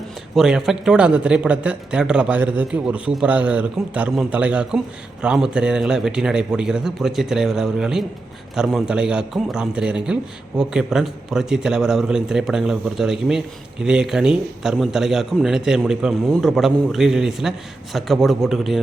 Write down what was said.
ஒரு எஃபெக்டோடு அந்த திரைப்படத்தை தேட்டரில் பார்க்குறதுக்கு ஒரு சூப்பராக இருக்கும். தர்மம் தலைகாக்கும் ராம திரையரங்கில் வெற்றி நடை போடுகிறது. புரட்சித் தலைவர் அவர்களின் தர்மம் தலைகாக்கும் ராம் திரையரங்கில். ஓகே ஃப்ரெண்ட்ஸ், புரட்சி தலைவர் அவர்களின் திரைப்படங்களை பொறுத்த வரைக்குமே இதயக்கனி, தர்மம் தலைகாக்கும், நினைத்தே முடிப்பேன் 3 படமும் ரீ ரிலீஸில் சக்கப்போடு போட்டுக்கிட்டு.